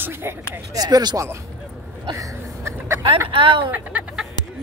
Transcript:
Okay. Spit or swallow? I'm out.